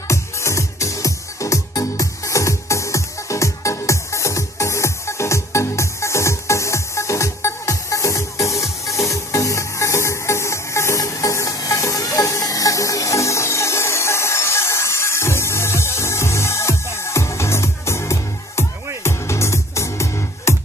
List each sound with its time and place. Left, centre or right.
0.1 s music: left